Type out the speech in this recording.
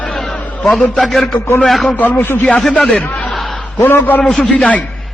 পদত্যাগের কোন এখন কর্মসূচি আছে তাদের? কোন কর্মসূচি নাই।